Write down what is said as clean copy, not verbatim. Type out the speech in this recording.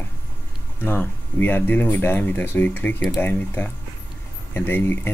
Now we are dealing with diameter, so you click your diameter and then you